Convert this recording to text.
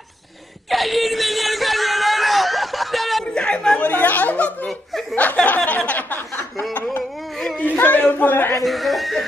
Kaniin.